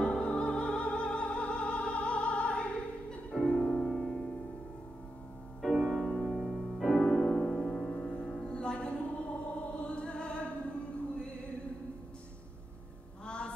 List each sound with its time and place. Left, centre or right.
0.0 s opera: centre
3.4 s music: left
3.8 s music: centre
5.6 s music: centre
6.0 s music: centre
6.9 s music: centre
13.2 s a sound: centre